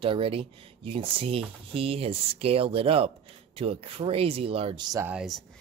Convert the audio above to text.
Already, you can see he has scaled it up to a crazy large size.